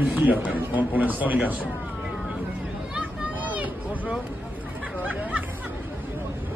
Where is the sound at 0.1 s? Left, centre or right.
Right.